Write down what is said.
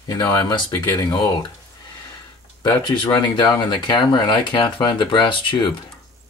You know, I must be getting old. Battery's running down in the camera and I can't find the brass tube.